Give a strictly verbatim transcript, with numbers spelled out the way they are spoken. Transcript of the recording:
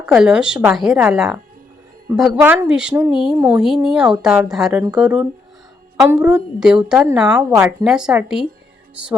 कलश बाहेर आला. भगवान विष्णूंनी मोहिनी अवतार धारण करून अमृत देवतांना वाटण्यासाठी.